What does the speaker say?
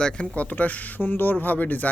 দেখেন কতটা সুন্দরভাবে ডিজাইন।